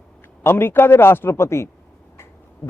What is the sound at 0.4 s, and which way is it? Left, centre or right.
A man's voice, left.